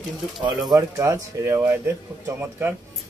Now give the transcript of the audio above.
কিন্তু all over কাজ রেওয়ায়তের, খুব চমৎকার।